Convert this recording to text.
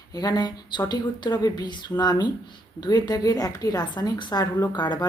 এখানে সঠিক উত্তর হবে বি, সুনামি। দুয়ের দাগের একটি রাসায়নিক সার হলো।